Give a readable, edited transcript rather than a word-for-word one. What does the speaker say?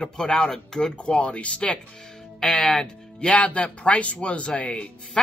To put out a good quality stick. And yeah, that price was a